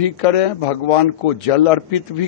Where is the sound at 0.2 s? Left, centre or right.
Left.